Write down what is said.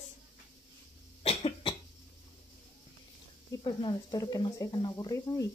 Y pues nada, espero que no se hagan aburrido y